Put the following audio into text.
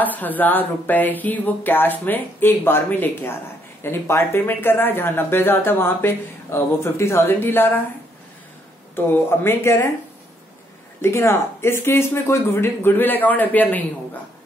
50,000 रुपए ही वो कैश में एक बार में लेके आ रहा है, यानी पार्ट पेमेंट कर रहा है। जहां 90,000 था वहां पे वो 50,000 ही ला रहा है। तो अब मेन कह रहे हैं, लेकिन हाँ इस केस में कोई goodwill account appear नहीं होगा।